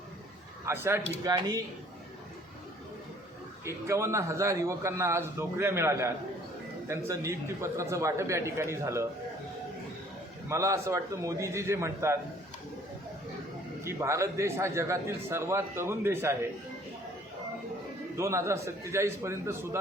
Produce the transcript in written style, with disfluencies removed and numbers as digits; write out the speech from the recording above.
अशा ठिकाणी 51,000 युवकांना आज नोकऱ्या मिळाल्या, त्यांचं नियुक्तीपत्राचं वाटप या ठिकाणी झालं. मला असं वाटतं, मोदीजी जे म्हणतात की भारत देश हा जगातील सर्वात तरुण देश आहे, 2047पर्यंत सुद्धा.